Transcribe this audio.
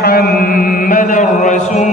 محمدا رسول.